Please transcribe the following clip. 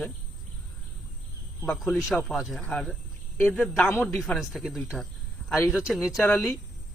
বা খলিশাও পাওয়া যায়। আর এদের দামও ডিফারেন্স থাকে দুইটার। আর এটা হচ্ছে ন্যাচারালি।